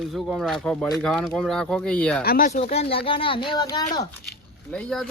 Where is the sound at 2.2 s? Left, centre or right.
Left.